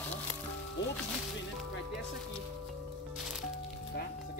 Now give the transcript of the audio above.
Outro bicho veneno que vai ter é essa aqui, tá? Essa aqui.